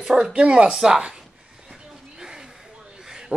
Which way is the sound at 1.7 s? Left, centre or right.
Centre.